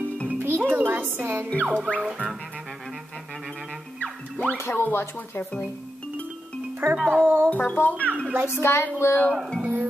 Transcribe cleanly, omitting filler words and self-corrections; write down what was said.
Read the lesson, Bobo. Okay, we'll watch more carefully. Purple. Purple. Light sky blue. Blue.